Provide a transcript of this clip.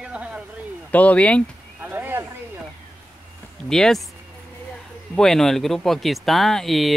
¿Todo bien? 10. Bueno, el grupo aquí está y